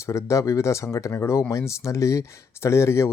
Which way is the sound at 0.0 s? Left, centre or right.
Left.